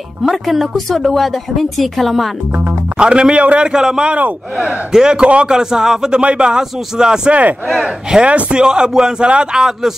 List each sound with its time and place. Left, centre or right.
0.2 s speech: centre
3.0 s a man's voice: centre